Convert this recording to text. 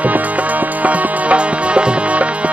(no speech)